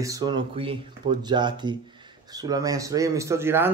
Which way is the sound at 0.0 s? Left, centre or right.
Centre.